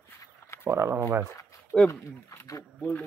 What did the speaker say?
परालो mobile. A.